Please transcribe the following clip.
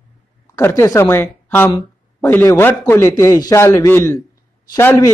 करते समय हम पहले वर्ब को लेते हैं, shall, will. Shall we.